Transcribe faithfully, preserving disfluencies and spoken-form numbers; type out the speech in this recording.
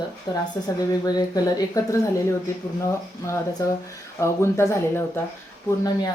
तर असं सगळे वेगवेगळे कलर एकत्र झालेले होते, पूर्ण त्याचा गुंता झालेला होता पूर्ण. मी.